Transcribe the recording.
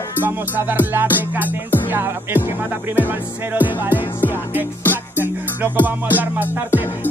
Vamos a dar la decadencia. El que mata primero al cero de Valencia. Exacto. Loco, vamos a dar más arte.